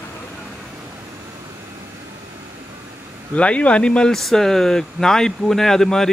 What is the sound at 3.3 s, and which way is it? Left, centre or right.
Speech, centre.